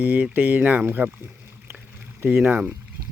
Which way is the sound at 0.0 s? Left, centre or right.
Right.